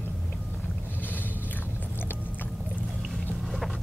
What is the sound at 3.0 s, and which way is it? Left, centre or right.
Boat, centre.